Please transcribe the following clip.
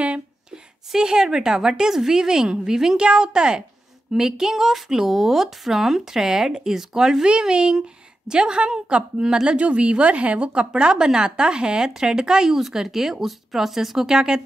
हैं। सी here बेटा, what is weaving? Weaving क्या होता है? Making of cloth from thread is called weaving. जब हम मतलब जो वीवर है वो कपड़ा बनाता है थ्रेड का यूज करके, उस प्रोसेस को क्या कहते